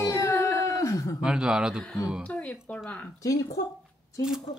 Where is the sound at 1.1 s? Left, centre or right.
Centre.